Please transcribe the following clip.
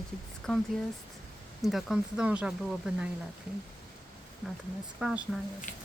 Wiedzieć, skąd jest, dokąd zdąża, byłoby najlepiej. Natomiast ważne jest,